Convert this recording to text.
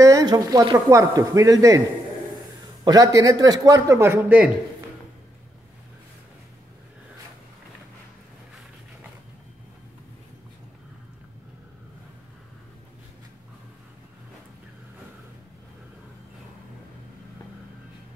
Den son 4 cuartos, mire el den. O sea, tiene 3 cuartos más un den.